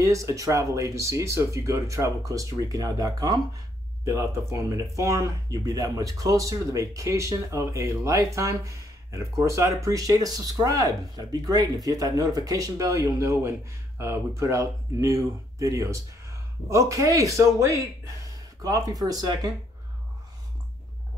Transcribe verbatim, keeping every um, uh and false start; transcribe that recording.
Is a travel agency, so if you go to travel costa rica now dot com, fill out the four minute form, you'll be that much closer to the vacation of a lifetime. And of course, I'd appreciate a subscribe. That'd be great. And if you hit that notification bell, you'll know when uh, we put out new videos. Okay, so wait, coffee for a second.